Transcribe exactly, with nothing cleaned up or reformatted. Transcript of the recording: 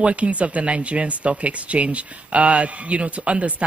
Workings of the Nigerian Stock Exchange, uh, you know, to understand.